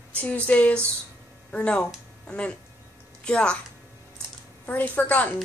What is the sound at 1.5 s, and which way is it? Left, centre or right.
A woman's voice, centre.